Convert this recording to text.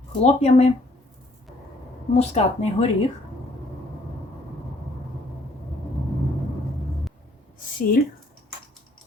Хлоп'ями, мускатний горіх, сіль.